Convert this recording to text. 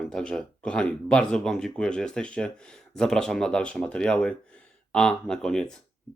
Także kochani, bardzo Wam dziękuję, że jesteście. Zapraszam na dalsze materiały. A na koniec.